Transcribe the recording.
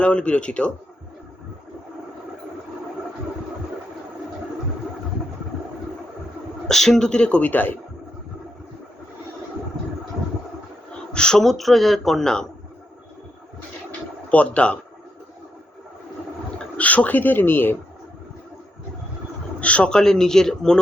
বিরচিত সিন্ধুতীরে কবিতায় সমুদ্ররাজার কন্যা পদ্মা সখীদের নিয়ে সকালে নিজের।